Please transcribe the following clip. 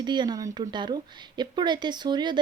అని అంటుంటారు. ఎప్పుడైతే సూర్యోదయం.